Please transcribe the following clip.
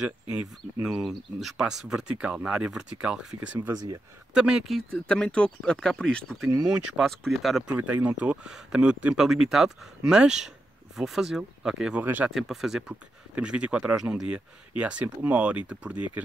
Em, no espaço vertical, na área vertical que fica sempre vazia. Também aqui também estou a pecar por isto, porque tenho muito espaço que podia estar a aproveitar e não estou. Também o tempo é limitado, mas vou fazê-lo, ok? Vou arranjar tempo para fazer porque temos 24 horas num dia e há sempre uma horita por dia que a